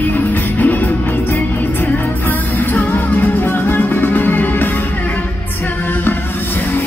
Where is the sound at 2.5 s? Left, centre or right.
Left.